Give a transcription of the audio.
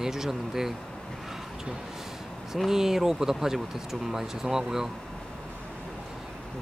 해주셨는데 저 승리로 보답하지 못해서 좀 많이 죄송하고요.